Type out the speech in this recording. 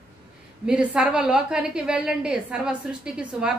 మీరు సర్వలోకానికి వెళ్ళండి, సర్వ సృష్టికి సువార్త.